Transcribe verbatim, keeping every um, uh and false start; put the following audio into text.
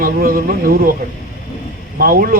నలుగురు నెహ్రూ ఒకటి. మా ఊళ్ళో.